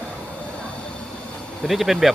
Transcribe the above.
ตัวนี้จะเป็นแบบ